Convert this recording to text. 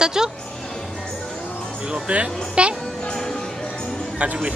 줘? 이거 빼? 빼? 가지고.